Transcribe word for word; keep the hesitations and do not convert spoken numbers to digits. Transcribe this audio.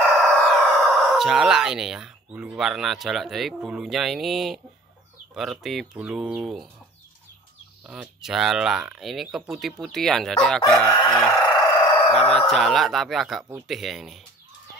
Jalak ini ya, bulu warna jalak. Jadi bulunya ini seperti bulu eh, jalak. Ini keputih-putihan, jadi agak eh, warna jalak tapi agak putih ya ini.